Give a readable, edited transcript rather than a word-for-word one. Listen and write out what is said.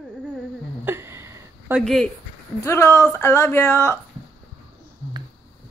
Okay, doodles, I love you.